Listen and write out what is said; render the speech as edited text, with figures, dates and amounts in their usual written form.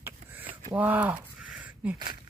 Wow. Nih.